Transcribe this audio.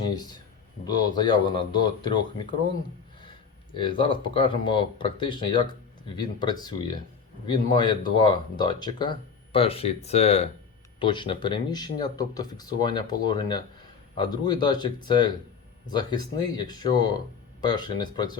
Заявлена до 3 мікрон. Зараз покажемо практично, як він працює. Він має два датчика. Перший — це точне переміщення, тобто фіксування положення. А другий датчик — це захисний, якщо перший не спрацював.